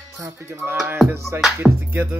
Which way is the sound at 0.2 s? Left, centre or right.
Right.